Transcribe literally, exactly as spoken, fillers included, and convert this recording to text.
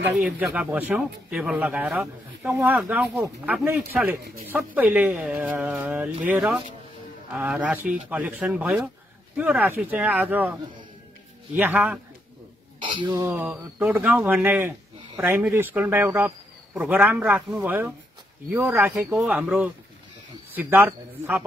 एक जग्गा बस्यौँ टेबल लगाएर र उहाँ गाउँको आफ्नै इच्छाले सबैले लिएर राशि कलेक्सन भयो। त्यो राशि चाहिँ आज यहाँ यो टोटगाउँ भन्ने प्राइमेरी स्कुलमा एउटा प्रोग्राम राख्नुभयो। यो राखेको हाम्रो सिद्धार्थ थापा।